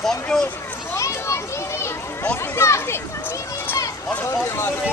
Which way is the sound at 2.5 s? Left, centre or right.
Left.